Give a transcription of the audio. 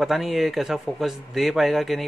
पता नहीं ये कैसा फोकस दे पाएगा कि नहीं।